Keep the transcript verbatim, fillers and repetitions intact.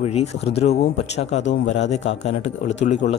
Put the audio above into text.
വഴി ഹൃദ്രോഗവും പക്ഷാഘാതവും വരാതെ കാക്കാനായിട്ട് വെളുത്തുള്ളിക്കുള്ള.